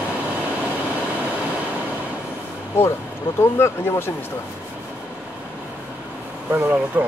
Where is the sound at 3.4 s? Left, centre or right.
Left.